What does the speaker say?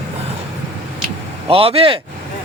Abi.